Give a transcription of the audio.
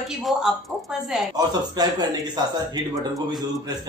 कि वो आपको मजे आए। और सब्सक्राइब करने के साथ साथ हिट बटन को भी जरूर प्रेस।